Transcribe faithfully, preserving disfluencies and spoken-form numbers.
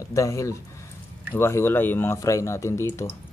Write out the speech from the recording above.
At dahil hiwa-hiwalay yung mga fry natin dito.